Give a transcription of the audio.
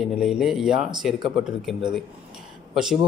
நிலையிலே யா சேர்க்கப்பட்டிருக்கின்றது. வஷிபு.